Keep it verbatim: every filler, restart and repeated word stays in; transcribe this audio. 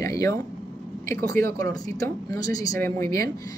Mira, yo he cogido colorcito, no sé si se ve muy bien.